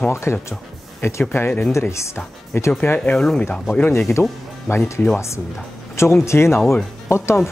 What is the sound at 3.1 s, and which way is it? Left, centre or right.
Speech, centre.